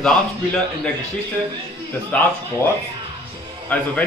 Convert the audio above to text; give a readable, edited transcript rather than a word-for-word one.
Dartspieler in der Geschichte des Dartsports. Also wenn